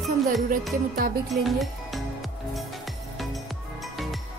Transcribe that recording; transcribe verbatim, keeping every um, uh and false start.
हम ज़रूरत के मुताबिक लेंगे।